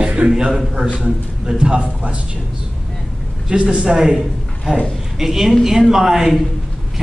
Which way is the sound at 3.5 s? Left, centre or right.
Right.